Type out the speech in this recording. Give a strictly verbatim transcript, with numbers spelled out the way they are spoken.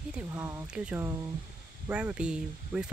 呢條河叫做 Werribee River。